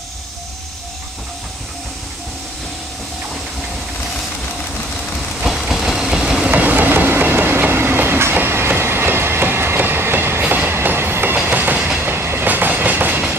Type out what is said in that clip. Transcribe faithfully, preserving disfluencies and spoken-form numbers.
(no speech)